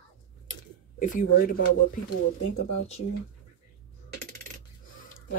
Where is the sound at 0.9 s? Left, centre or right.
Left.